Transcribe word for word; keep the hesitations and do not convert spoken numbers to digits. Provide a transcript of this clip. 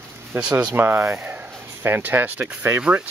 This is my fantastic favorite.